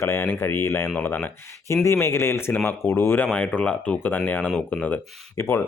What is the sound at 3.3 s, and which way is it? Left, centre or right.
Speech, centre.